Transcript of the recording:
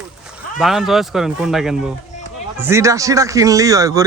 বাগান চয়েস করেন কোনটা কিনবো? যেটা সেটা কিনলেই হয়।